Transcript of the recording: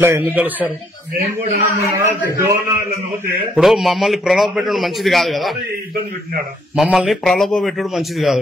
ఎందుకు కలుస్తారు? ఇప్పుడు మమ్మల్ని ప్రలోభ పెట్టడం మంచిది కాదు కదా. మమ్మల్ని ప్రలోభ పెట్టడం మంచిది కాదు.